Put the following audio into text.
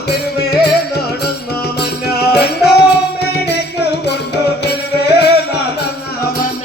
തെരുവേ നടന്ന മന്ന. രണ്ടോ മേടിച്ചുകൊണ്ടു തെരുവേ നടന്ന.